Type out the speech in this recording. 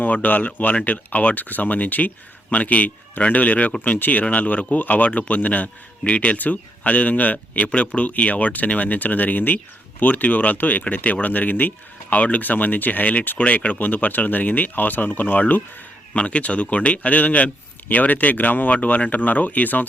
Ward volunteer అవార్డ్స్కి సంబంధించి మనకి 2021 నుంచి 24 వరకు అవార్డులు పొందిన డీటెయిల్స్, అదేవిధంగా ఎప్పుడెప్పుడు ఈ అవార్డ్స్ అనేవి అందించడం జరిగింది, పూర్తి వివరాలతో ఇక్కడైతే ఇవ్వడం జరిగింది. అవార్డులకు సంబంధించి హైలైట్స్ కూడా ఇక్కడ పొందుపరచడం జరిగింది. అవసరం అనుకున్న వాళ్ళు మనకి చదువుకోండి. అదేవిధంగా ఎవరైతే గ్రామ వార్డు వాలంటీర్ ఉన్నారో ఈ సంవత్సరం.